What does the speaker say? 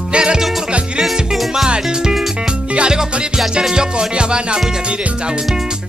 Nere tukuruka Grace Bumari. Iga are gokora ebiashara biokoonia abana abwo Nyamira etown.